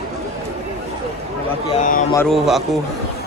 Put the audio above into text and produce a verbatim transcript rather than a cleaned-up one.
બાકી આ અમારું આખું.